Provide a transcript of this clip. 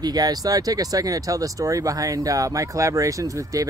You guys, thought I'd take a second to tell the story behind my collaborations with David.